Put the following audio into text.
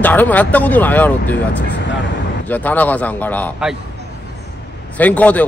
誰もやったことないやろっていうやつです。なるほど。じゃあ田中さんから、はい、先行という。